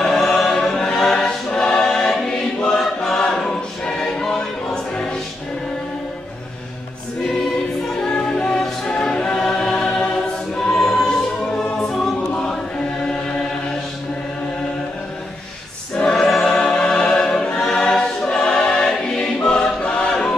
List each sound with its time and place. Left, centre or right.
0.0 s choir: centre
0.6 s choir: centre
8.0 s music: centre
9.5 s choir: centre
11.1 s music: centre
16.2 s music: centre
16.4 s choir: centre
19.8 s choir: left